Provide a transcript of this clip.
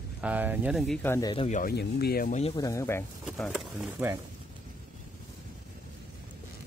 Nhớ đăng ký kênh để theo dõi những video mới nhất của Tân các bạn. Rồi, tạm biệt các bạn.